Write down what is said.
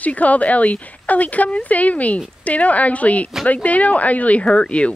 She called Ellie, Ellie, come and save me. They don't actually, like, they don't actually hurt you.